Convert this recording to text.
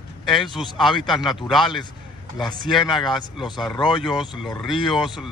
En sus hábitats naturales, las ciénagas, los arroyos, los ríos,